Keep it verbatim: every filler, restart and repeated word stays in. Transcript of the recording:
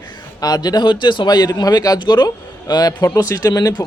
আর যেটা হচ্ছে, সবাই এরকমভাবে কাজ করো, ফটো সিস্টেম এনে।